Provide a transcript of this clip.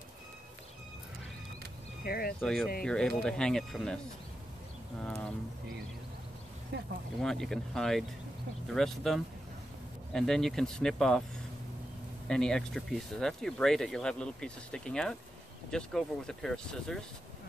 So you're able to hang it from this. If you want, you can hide the rest of them, and then you can snip off any extra pieces. After you braid it, you'll have little pieces sticking out. Just go over with a pair of scissors.